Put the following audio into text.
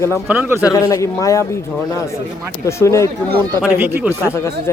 গেলাম। খনন করছে। এখানে নাকি মায়াবী ঝর্ণা আছে, তো শুনে একটু মনটা চাইলো যে মানে বিক্রি করছে? একটু কাছাকাছি।